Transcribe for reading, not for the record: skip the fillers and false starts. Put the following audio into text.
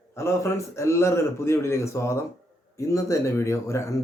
Hello friends, എല്ലാവർക്കും പുതിയ വീഡിയോയിലേക്ക് സ്വാഗതം. ഇന്നത്തെ എന്റെ വീഡിയോ ഒരു